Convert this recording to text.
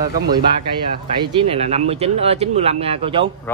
Có 13 cây à. Tại vị trí này là 59 95 nha cô chú.